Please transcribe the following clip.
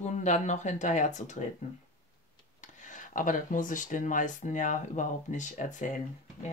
Dann noch hinterherzutreten. Aber das muss ich den meisten ja überhaupt nicht erzählen.